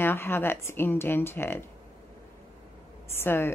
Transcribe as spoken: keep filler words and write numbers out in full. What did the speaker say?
Now how that's indented. So